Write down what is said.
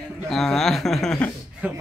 हाँ।